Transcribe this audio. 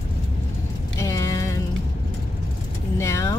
And now